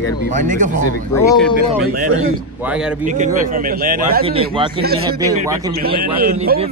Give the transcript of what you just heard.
My nigga specific place. It could have been from Atlanta. Why gotta be It could have been from Atlanta. Why couldn't it have been? Why couldn't it be from